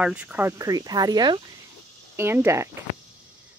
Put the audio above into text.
Large concrete patio and deck.